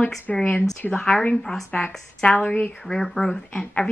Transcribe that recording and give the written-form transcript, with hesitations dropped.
Experience to the hiring prospects, salary, career growth, and everything.